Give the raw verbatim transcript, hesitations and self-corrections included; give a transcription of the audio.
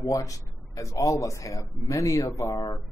Watched, as all of us have, many of our